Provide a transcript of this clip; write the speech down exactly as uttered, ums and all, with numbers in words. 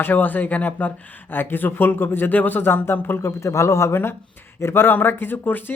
পাশেও আছে এখানে আপনার কিছু ফুলকপি। যদিও এবছর জানতাম ফুলকপিতে ভালো হবে না, এরপরেও আমরা কিছু করছি।